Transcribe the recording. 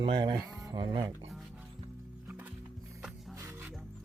มากนะร้อนมาก